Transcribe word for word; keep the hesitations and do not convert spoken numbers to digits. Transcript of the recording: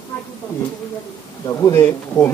I da bude ko.